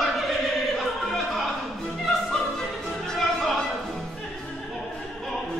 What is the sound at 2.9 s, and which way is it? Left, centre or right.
Music, centre.